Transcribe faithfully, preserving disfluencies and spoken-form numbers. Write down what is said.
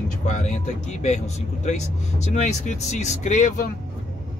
De quarenta aqui, B R cento e cinquenta e três. Se não é inscrito, se inscreva.